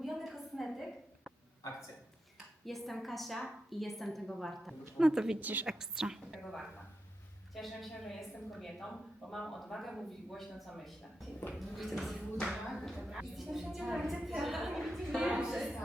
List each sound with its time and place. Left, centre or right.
0.0 s a sound: centre
2.6 s a woman's voice: centre
5.4 s a woman's voice: right
5.6 s a woman's voice: centre
6.3 s a woman's voice: centre